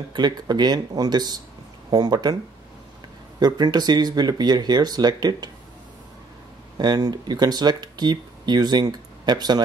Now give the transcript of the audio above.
Click again on this home button. Your printer series will appear here. Select it and you can select keep using Epson.